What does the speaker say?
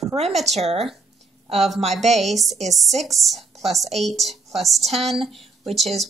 Perimeter of my base is 6 plus 8 plus 10, which is